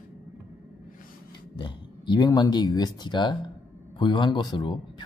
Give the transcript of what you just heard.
네, 200만 개 UST가 보유한 것으로.